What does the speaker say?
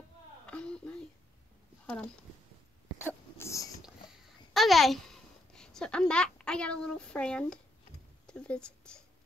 I don't know. Hold on. Okay, so I'm back. I got a little friend to visit.